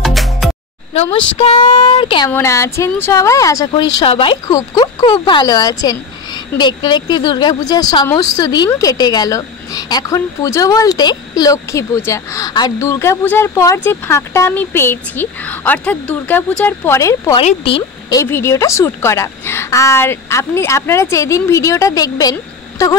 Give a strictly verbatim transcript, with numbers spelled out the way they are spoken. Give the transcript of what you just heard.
নমস্কার, কেমন আছেন সবাই? আশা করি সবাই খুব খুব খুব ভালো আছেন। দেখতে দেখতে দুর্গাপূজার সমস্ত দিন কেটে গেল। এখন পুজো বলতে লক্ষ্মী পূজা। আর দুর্গাপূজার পর যে ফাঁকটা আমি পেয়েছি, অর্থাৎ দুর্গাপূজার পরের পরের দিন এই ভিডিওটা শ্যুট করা। আর আপনি আপনারা যেদিন ভিডিওটা দেখবেন তখন